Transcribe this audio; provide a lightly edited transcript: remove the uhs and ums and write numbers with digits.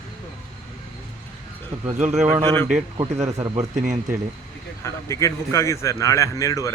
Sir, Prajwal Revanna ಅವರು date ಕೊಟ್ಟಿದ್ದಾರೆ sir, ಬರ್ತೀನಿ ಅಂತೇಳಿ. ಟಿಕೆಟ್ ಬುಕ್ ಆಗಿದೆ ಸರ್, ನಾಳೆ 12:30.